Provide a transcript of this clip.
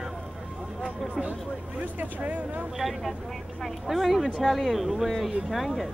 You just get through now. They won't even tell you where you can get.